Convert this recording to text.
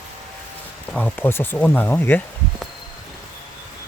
아, 벌써 썩었나요, 이게?